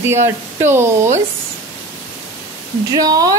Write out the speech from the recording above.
Your toes. Draw